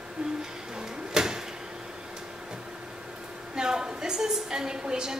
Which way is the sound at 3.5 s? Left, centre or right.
Centre.